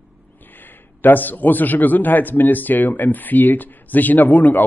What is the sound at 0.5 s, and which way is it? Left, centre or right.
A man's voice, left.